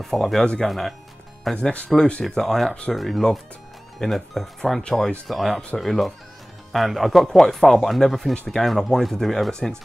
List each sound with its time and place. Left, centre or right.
0.0 s speech: centre
1.5 s speech: centre
2.2 s speech: centre